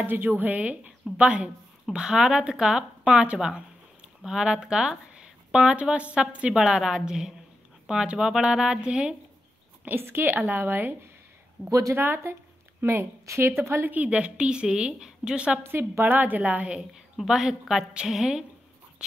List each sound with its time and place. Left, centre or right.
0.0 s speech: right; by 2.8 s centre
3.0 s speech: right
9.9 s a woman's voice: right
12.8 s a woman's voice: right
13.8 s a woman's voice: right
15.6 s a woman's voice: right
16.0 s speech: right
17.3 s speech: centre